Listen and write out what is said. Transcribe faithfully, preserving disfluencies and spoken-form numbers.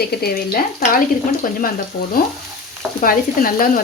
சேர்க்க தேவையில்லை. தாளிக்கிறதுக்கு மட்டும் கொஞ்சமாக இருந்தால் போதும். இப்போ அதை சேர்த்து நல்லா வந்து.